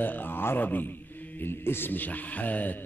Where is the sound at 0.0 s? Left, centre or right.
Left.